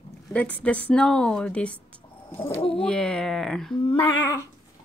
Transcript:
That's the snow this year. My.